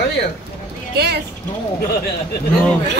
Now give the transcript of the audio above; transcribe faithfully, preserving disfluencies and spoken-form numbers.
¿Qué es? No. No.